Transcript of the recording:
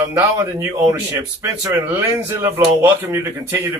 Now under new ownership, Spencer and Lindsay LeBlanc welcome you to continue to